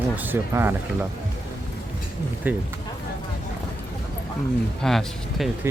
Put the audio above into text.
เสื้อผ้านะครับ เท่ ผ้าเท่